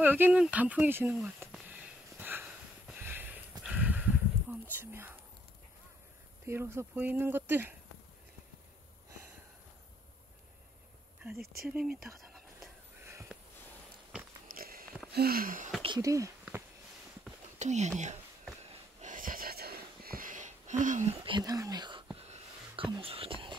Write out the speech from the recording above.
여기는 단풍이 지는 것 같아. 멈추면 비로소 보이는 것들. 아직 700m가 더 남았다. 길이 보통이 아니야. 자자자. 아, 오늘 배낭을 메고 가면 좋을 텐데.